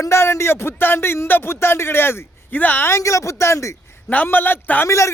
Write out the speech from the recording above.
கொண்டாட வேண்டிய புத்தாண்டு இந்த புத்தாண்டு கிடையாது, இது ஆங்கில புத்தாண்டு. நம்மெல்லாம் தமிழர்கள்.